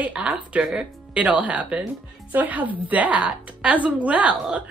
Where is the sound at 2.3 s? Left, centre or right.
Right.